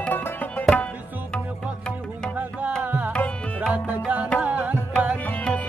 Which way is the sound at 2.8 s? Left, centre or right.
Right.